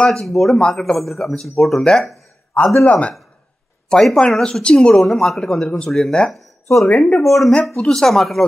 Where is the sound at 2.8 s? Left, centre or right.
Left.